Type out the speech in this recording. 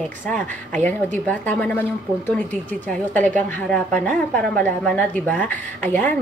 Alexa. Ayan, o diba? Tama naman yung punto ni DJ Jayo. Talagang harapan na para malaman na, diba? Ayan.